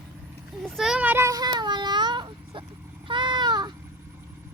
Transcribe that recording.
ซื้อมาได้ 5 วันแล้ว ถ้า